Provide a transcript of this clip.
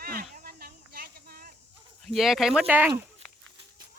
แย่ไข่มดแดง